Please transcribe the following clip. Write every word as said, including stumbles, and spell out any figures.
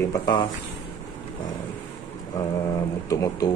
Patah. Uh, uh, untuk motor.